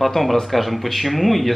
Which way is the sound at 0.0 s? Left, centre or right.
Centre.